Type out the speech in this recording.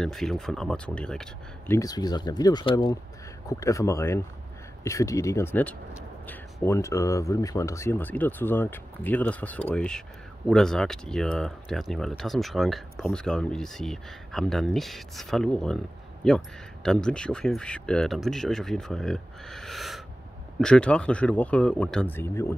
Empfehlung von Amazon direkt. Link ist wie gesagt in der Videobeschreibung. Guckt einfach mal rein. Ich finde die Idee ganz nett und würde mich mal interessieren, was ihr dazu sagt. Wäre das was für euch? Oder sagt ihr, der hat nicht mal eine Tasse im Schrank, Pommesgabeln im EDC haben da nichts verloren. Ja, dann wünsche ich euch auf jeden Fall einen schönen Tag, eine schöne Woche und dann sehen wir uns.